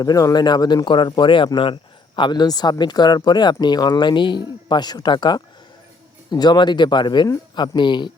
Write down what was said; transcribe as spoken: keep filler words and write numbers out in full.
অনলাইনে আবেদন করার পরে, আপনার আবেদন সাবমিট করার পরে আপনি অনলাইনেই পাঁচশো টাকা জমা দিতে পারবেন আপনি।